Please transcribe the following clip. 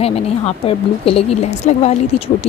मैंने यहाँ पर ब्लू कलर की लेस लगवा ली थी छोटी।